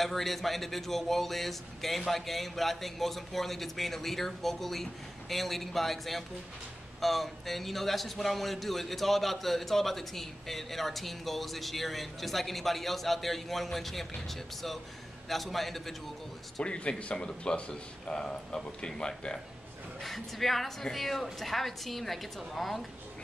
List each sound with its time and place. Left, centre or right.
0.0 s a man's voice: centre
16.6 s speech: left
20.0 s a man's voice: centre